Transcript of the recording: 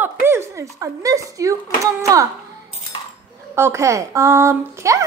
My business. I missed you. Mwah. Okay, can I